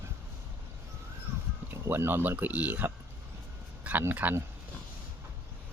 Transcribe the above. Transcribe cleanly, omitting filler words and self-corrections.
อ้วนนอนบนเก้าอี้ครับ คันคัน